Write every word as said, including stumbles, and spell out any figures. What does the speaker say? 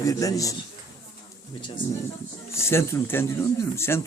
Verilen isim. Centrum tendinum diyorum. Centrum.